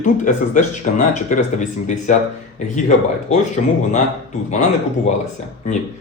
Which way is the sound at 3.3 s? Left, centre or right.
Left.